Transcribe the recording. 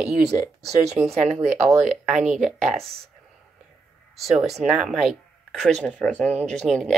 Use it. So it means technically all I need an S. So it's not my Christmas present, I just need an